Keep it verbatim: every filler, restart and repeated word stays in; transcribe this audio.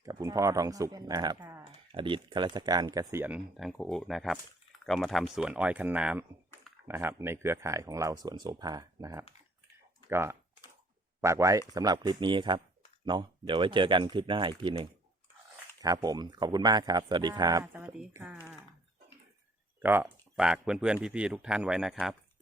กับคุณพ่อทองสุขนะครับ ค่ะ อดีตข้าราชการเกษียณทั้งคู่นะครับ ก็มาทำสวนอ้อยคั้นน้ำนะครับ ในเครือข่ายของเราสวนโสภานะครับ ก็ฝากไว้สำหรับคลิปนี้ครับเนาะเดี๋ยวไว้เจอกันคลิปหน้าอีกทีหนึ่งครับผมขอบคุณมากครับ สวัสดีครับ สวัสดีค่ะ ก็ฝากเพื่อนๆพี่ๆทุกท่านไว้นะครับ